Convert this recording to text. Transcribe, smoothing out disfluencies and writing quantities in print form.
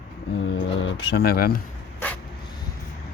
Przemyłem.